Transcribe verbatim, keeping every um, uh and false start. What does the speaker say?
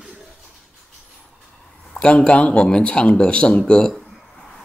刚刚我们唱的圣歌。